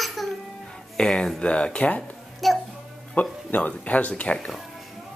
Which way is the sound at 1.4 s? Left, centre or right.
Left.